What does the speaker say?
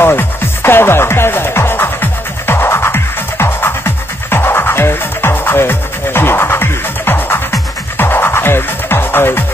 7 N N G N N.